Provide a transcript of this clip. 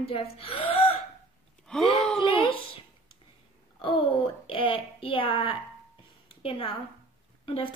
Dürft. Wirklich? Oh, ja, genau. Und auf